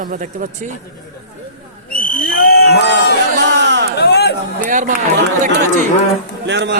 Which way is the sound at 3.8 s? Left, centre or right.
Left.